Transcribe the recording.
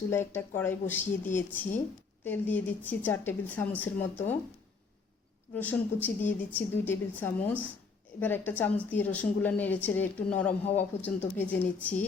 চুলায় একটা কড়াই বসিয়ে দিয়েছি। তেল দিয়ে দিচ্ছি 4 টেবিল চামচের মতো। রসুন কুচি দিয়ে দিচ্ছি 2 টেবিল চামচ। এবার একটা চামচ দিয়ে রসুনগুলো নেড়ে চেড়ে একটু নরম হওয়া পর্যন্ত ভেজে নিচ্ছি।